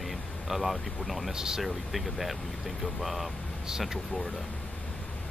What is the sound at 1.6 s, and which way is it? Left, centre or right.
Speech, centre.